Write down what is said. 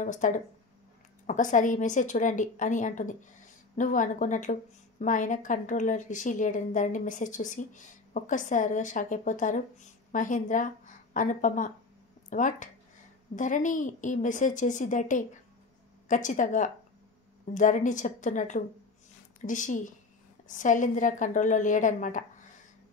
వస్తాడు. ఒకసారి ఈ మెసేజ్ చూడండి అని అంటుంది. నువ్వు అనుకున్నట్లు మా ఆయన కంట్రోల్లో రిషి లేడని ధరణి మెసేజ్ చూసి ఒక్కసారిగా షాక్ అయిపోతారు మహేంద్ర, అనుపమ. What? ధరణి ఈ మెసేజ్ చేసిందంటే ఖచ్చితంగా ధరణి చెప్తున్నట్లు రిషి శైలేంద్ర కంట్రోల్లో లేడనమాట.